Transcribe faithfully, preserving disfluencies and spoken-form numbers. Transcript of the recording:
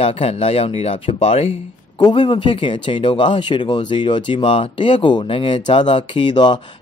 ခန့်လာရောက်နေတာဖြစ်ပါတယ်။ကိုဗစ်မဖြစ်ခင်အချိန်တုန်းကရွှေတိဂုံစေတီတော်ကြီးမှာတရက်ကိုနိုင်ငံခြားသားခရီးသွား